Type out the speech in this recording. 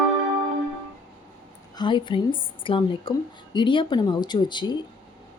Hi friends, அஸ்ஸலாமு அலைக்கும். இடியாப்பம் நம்ம அவிச்சு வச்சு.